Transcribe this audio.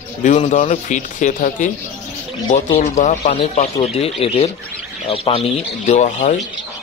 বিভিন্ন ধরনের ফিড খেয়ে থাকে। বোতল বা পানির পাত্র দিয়ে এদের পানি দেওয়া হয়।